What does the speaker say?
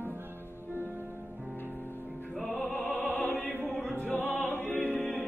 Քանի որ ջանի։